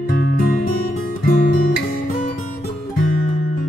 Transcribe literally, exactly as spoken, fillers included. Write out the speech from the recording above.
(no speech)